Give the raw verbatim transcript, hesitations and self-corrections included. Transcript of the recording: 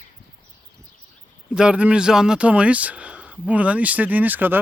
Derdimizi anlatamayız. Buradan istediğiniz kadar.